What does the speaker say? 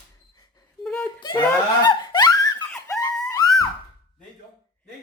Bırak. Bırak. Neydi o?